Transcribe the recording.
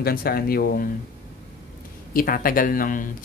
Hanggang saan yung itatagal ng